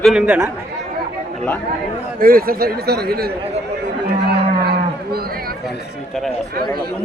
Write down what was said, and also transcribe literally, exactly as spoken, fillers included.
ಇದು ನಿಮ್ದೇನಾ? ಅಲ್ಲ. Sir sir ಇಲ್ಲಿ ಸರ್ ಇಲ್ಲಿ. ಫ್ರೆಂಡ್ಸ್, ಈ ಥರ ಹಸುಗಳೆಲ್ಲ.